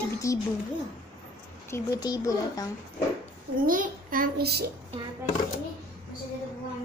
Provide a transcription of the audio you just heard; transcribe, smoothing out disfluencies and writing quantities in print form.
Tiba-tiba. Ya. Tiba-tiba datang. Ini isi plastik ni masa kita buang.